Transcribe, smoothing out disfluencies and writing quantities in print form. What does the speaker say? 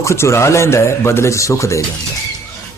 چرا لیندا ہے، بدلے چ سکھ دے جاندا ہے۔